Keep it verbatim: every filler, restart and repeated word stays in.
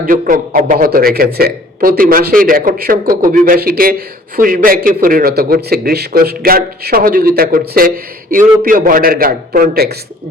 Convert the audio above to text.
কার্যক্রম অব্যাহত রেখেছে। প্রতি মাসেই রেকর্ড সংখ্যক অভিবাসীকে পুশব্যাকে পরিণত করছে Greece coast guard, সহযোগিতা করছে ইউরোপীয় বর্ডার গার্ড ফ্রন্টেক্স।